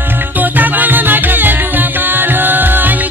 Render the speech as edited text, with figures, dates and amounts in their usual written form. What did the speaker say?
Pụtakwalụ na chi egwu agbalụ anyị.